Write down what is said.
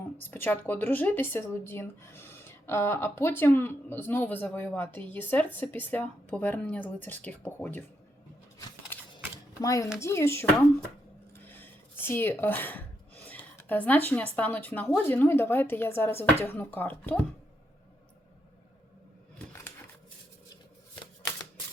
Спочатку одружитися з Лудін, а потім знову завоювати її серце після повернення з лицарських походів. Маю надію, що вам ці значення стануть в нагоді. Ну і давайте я зараз витягну карту.